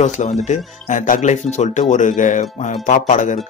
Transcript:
ஹவுஸ்ல வந்துட்டு தக் லைஃப்னு சொல்லிட்டு ஒரு பாப் பாடகருக்கு.